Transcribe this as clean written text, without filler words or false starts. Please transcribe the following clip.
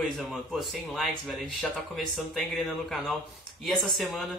Mano. Pô, 100 likes, velho. A gente já tá começando, tá engrenando o canal. E essa semana